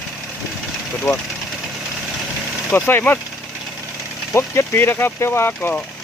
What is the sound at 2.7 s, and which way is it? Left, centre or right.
Speech, left.